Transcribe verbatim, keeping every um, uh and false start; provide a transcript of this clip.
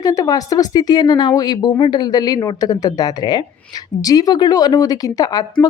ವಾಸ್ತವ ಸ್ಥಿತಿಯನ್ನು ನಾವು ಈ ಭೂಮಂಡಲದಲ್ಲಿ ನೋಡ್ತಕ್ಕಂಥದ್ದಾದರೆ, ಜೀವಗಳು ಅನ್ನುವುದಕ್ಕಿಂತ ಆತ್ಮ.